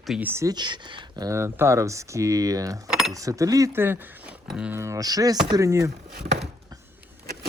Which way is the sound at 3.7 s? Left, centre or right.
Right.